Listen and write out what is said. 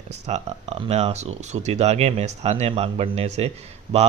सूती धागे में स्थानीय मांग बढ़ने से भाव।